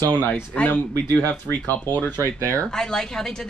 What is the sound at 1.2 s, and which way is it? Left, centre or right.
Speech, left.